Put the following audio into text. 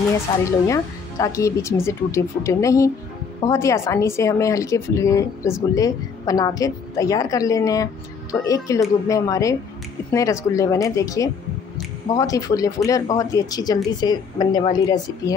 है सारी लोइयाँ, ताकि ये बीच में से टूटे फूटे नहीं। बहुत ही आसानी से हमें हल्के फुल्के रसगुल्ले बना के तैयार कर लेने हैं। तो 1 किलो दूध में हमारे इतने रसगुल्ले बने, देखिए बहुत ही फूले फूले और बहुत ही अच्छी जल्दी से बनने वाली रेसिपी है।